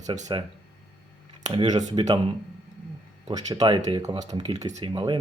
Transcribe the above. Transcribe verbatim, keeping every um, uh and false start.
Це все. Ви вже собі там посчитаєте, яка у вас там кількість цієї малини.